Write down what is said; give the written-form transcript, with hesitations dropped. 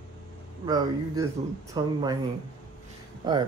Bro, you just tongued my hand. All right.